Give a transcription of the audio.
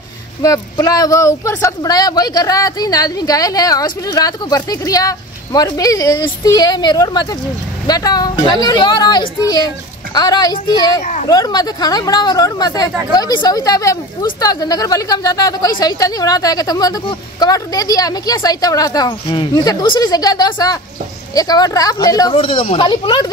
वो ऊपर छत बनाया वही कर रहा है, 3 आदमी घायल है, हॉस्पिटल रात को भर्ती किया। मोर भी स्थिति है, मैं रोड माथे बैठा हूँ, मेरी और स्थिति है, और स्थिति है, रोड माथे खाना बनाओ, रोड माथे कोई भी सुविधा भी पूछता नगर पालिका में जाता है तो कोई सहायता नहीं बनाता है कि तुमने तो क्वार्टर दे दिया, मैं क्या सहायता बनाता हूँ, नहीं तो दूसरी जगह दो सा, ये क्वार्टर आप ले लो, खाली प्लॉट।